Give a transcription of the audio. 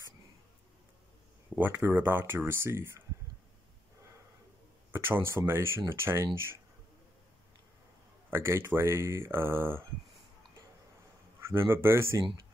What we're about to receive. A transformation, a change, a gateway. Remember, birthing.